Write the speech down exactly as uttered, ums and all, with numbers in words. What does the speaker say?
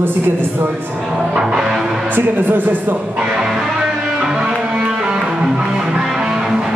Seek and Destroy. Seek and Destroy es esto.